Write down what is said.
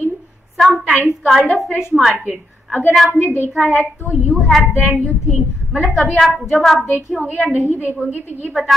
Sometimes called a fish market. अगर आपने देखा है तो you have then you think, मतलब कभी आप जब आप देखे होंगे या नहीं देखे होंगे तो ये बता।